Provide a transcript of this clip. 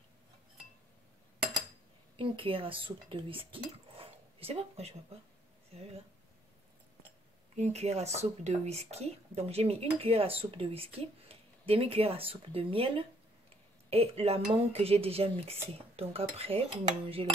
Une cuillère à soupe de whisky. Je sais pas pourquoi je vois pas. Sérieux là. Une cuillère à soupe de whisky. Donc j'ai mis une cuillère à soupe de whisky, demi-cuillère à soupe de miel et la mangue que j'ai déjà mixée. Donc après, vous mélangez le